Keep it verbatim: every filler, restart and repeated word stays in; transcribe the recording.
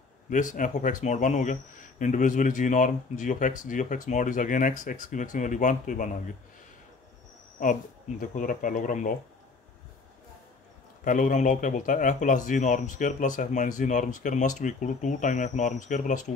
This f of x mod one हो गया। Individually g norm g of x, g of x mod is again x, x की maximum value one, तो ये one आ गया। अब देखो ज़रा parallelogram law, parallelogram law क्या बोलता है? F plus g norm square plus f minus g norm square must be equal to two time f norm square plus two।